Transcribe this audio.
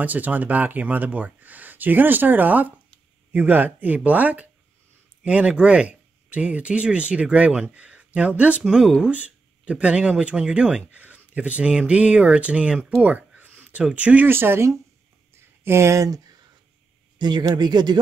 Once it's on the back of your motherboard. So you're going to start off, you've got a black and a gray. See, it's easier to see the gray one. Now this moves depending on which one you're doing. If it's an AMD or it's an AM4. So choose your setting and then you're going to be good to go.